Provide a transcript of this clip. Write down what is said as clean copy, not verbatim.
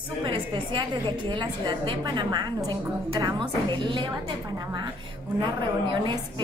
Súper especial desde aquí de la ciudad de Panamá. Nos encontramos en el Elevate Panamá, una reunión especial.